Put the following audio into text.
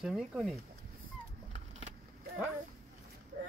چه می‌کنی؟ ها؟